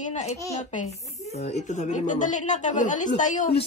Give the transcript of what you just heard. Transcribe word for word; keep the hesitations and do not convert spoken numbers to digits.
Na, eight na pe. Ah, ito sabi ni mama. Ito dali na kay mag-alis tayo.